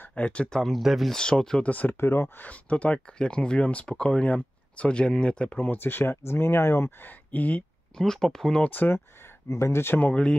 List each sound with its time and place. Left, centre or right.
0.1 s speech: centre
1.1 s speech: centre
1.7 s speech: left
5.6 s speech: left
7.1 s speech: left
8.0 s speech: centre
8.6 s speech: left
9.9 s speech: left